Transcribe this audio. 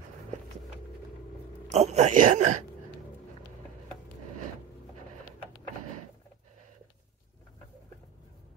Oh, not yet.